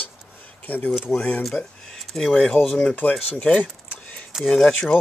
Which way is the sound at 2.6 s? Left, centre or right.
Left.